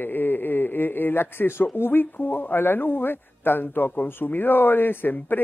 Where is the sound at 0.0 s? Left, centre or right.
Left.